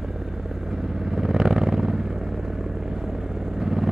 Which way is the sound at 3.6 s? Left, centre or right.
Centre.